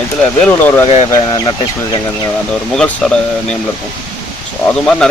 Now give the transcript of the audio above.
இதில் வேலூரில் ஒரு வகை நட்டை சொல்லியிருக்காங்க. அந்த ஒரு முகல்ஸோட நேமில் இருக்கும். ஸோ அது மாதிரி நிறைய.